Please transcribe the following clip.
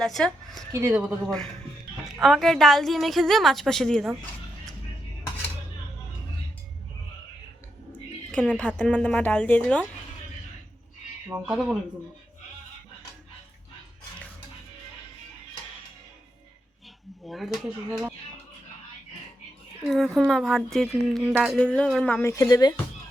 আছে। কি দিয়ে দেবো তোকে বল? আমাকে ডাল দিয়ে মেখে দিয়ে মাছ পাশে দিয়ে দাও। এখানে ভাতের মধ্যে মা ডাল দিয়ে দিল। লঙ্কা দেবো নাকি দেবো? বড় দেখে শোষা। এখন মা ভাত দিয়ে ডাল দিয়ে দিল, এবার মা মেখে দেবে।